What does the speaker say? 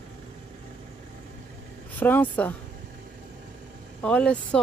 França. Olha só.